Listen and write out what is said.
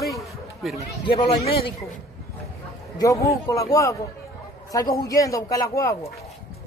Llévalo al médico. Yo busco la guagua. Salgo huyendo a buscar la guagua.